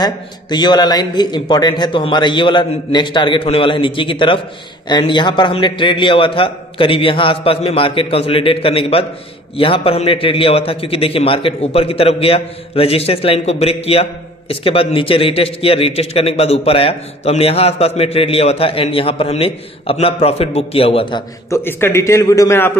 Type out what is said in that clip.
है, तो ये वाला लाइन भी इंपॉर्टेंट है। तो हमारा ये वाला नेक्स्ट टारगेट होने वाला है नीचे की तरफ। एंड यहाँ पर हमने ट्रेड लिया हुआ था करीब यहाँ आसपास में, मार्केट कंसोलिडेट करने के बाद यहाँ पर हमने ट्रेड लिया हुआ था, क्योंकि देखिए मार्केट ऊपर की तरफ गया, रेजिस्टेंस लाइन को ब्रेक किया, इसके बाद नीचे रिटेस्ट किया, रिटेस्ट करने के बाद ऊपर आया, तो हमने यहाँ आसपास में ट्रेड लिया हुआ था एंड यहाँ पर हमने अपना प्रॉफिट बुक किया हुआ था। तो इसका डिटेल वीडियो मैं आप